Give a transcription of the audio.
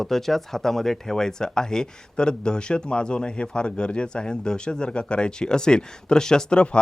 स्वतःच्याच हातामध्ये ठेवायचं आहे तर दहशत माजवणं हे फार गरजेचं आहे आणि दहशत जर का करायची असेल तर शस्त्र फार.